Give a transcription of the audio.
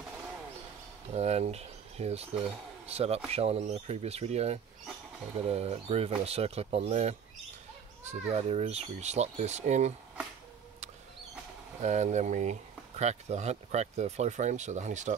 And here's the setup shown in the previous video. I've got a groove and a circlip on there. So the idea is we slot this in and then we crack the flow frame so the honey